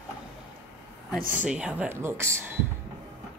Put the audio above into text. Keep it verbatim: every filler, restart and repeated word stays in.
Let's see how that looks.